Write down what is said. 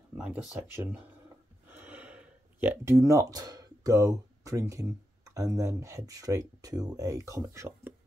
Manga section. Yeah, do not go drinking and then head straight to a comic shop.